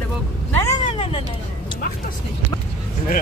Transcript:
Nein, nein, nein, nein, nein, nein, mach das nicht.